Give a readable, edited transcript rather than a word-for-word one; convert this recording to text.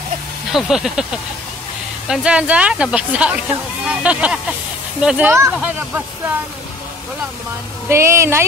Unsa, unsa? Nabasa ka. Nabasa. Nabasa. Wala man. Din,